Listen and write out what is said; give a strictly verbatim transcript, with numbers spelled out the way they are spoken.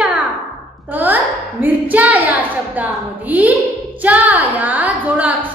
तर मिरच्या या शब्दामधील चा या जोडाक्षर.